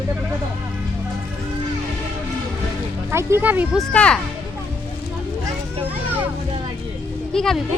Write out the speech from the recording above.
I কি খাবি? ফুচকা? কি খাবি?